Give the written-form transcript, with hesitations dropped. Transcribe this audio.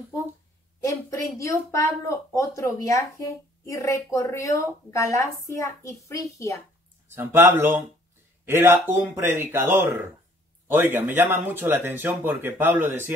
Emprendió Pablo otro viaje y recorrió Galacia y Frigia. San Pablo era un predicador. Oiga, me llama mucho la atención porque Pablo decía